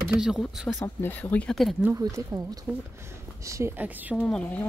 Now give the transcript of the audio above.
2,69 €. Regardez la nouveauté qu'on retrouve chez Action dans le rayon.